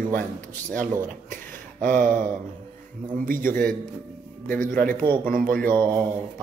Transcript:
Juventus. E allora, un video che deve durare poco, non voglio.